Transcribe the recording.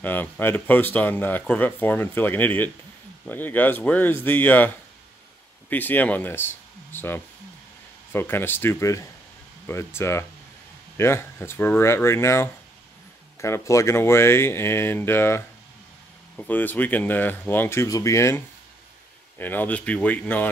I had to post on Corvette forum and feel like an idiot. I'm like, hey guys, where is the PCM on this? So felt kind of stupid, but yeah, that's where we're at right now. Kind of plugging away, and hopefully this weekend the long tubes will be in, and I'll just be waiting on.